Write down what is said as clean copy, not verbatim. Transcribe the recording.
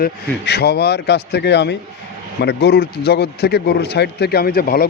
সবার কাছ থেকে আমি মানে গরুর জগৎ থেকে, গরুর সাইড থেকে আমি যে ভালো।